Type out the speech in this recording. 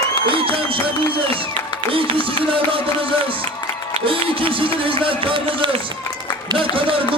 İyi ki hemşeriniziz. İyi ki sizin evladınızız. İyi ki sizin hizmetkarınızız. Ne kadar